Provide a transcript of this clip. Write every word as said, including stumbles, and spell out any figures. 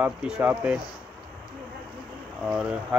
आपकी शॉप है और।